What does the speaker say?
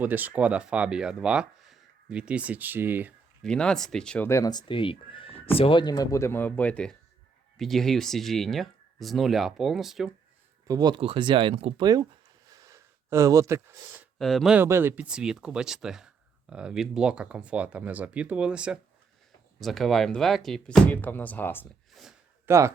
Буде Шкода Фабія 2 2012 чи 11 рік. Сьогодні ми будемо робити підігрів сидіння з нуля повністю. Проводку хазяїн купив. От так. Ми робили підсвітку, бачите, від блока комфорта ми запітувалися. Закриваємо дверки, і підсвітка в нас гасне. Так.